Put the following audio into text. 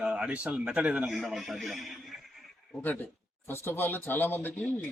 Additional method ఏదైనా ఉందా వాళ్ళ తగ్గడం? ఒకటి, first of all చాలా మందికి.